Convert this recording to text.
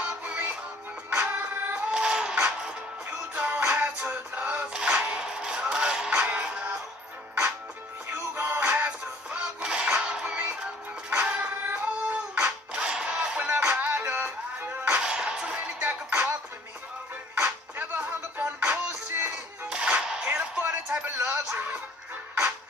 With me. You don't have to love me, love me. You gon' have to fuck with me, fuck with me. Young thug when I ride up. Not too many that can fuck with me. Never hung up on the bullshit. Can't afford that type of luxury.